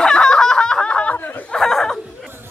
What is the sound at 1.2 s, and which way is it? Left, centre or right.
Snicker, left.